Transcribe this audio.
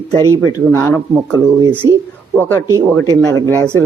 తరిగి పెట్టుకున్న ఆనప ముక్కలు వేసి 1-1.5 గ్లాసులు.